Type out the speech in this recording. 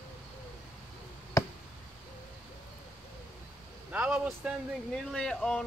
Now I was standing nearly on